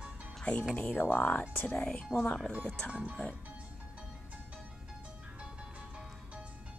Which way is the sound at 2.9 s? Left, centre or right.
Right.